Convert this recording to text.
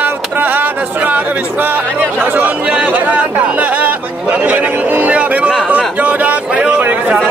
ఉత్తరః దస్యాగ విశ్వ.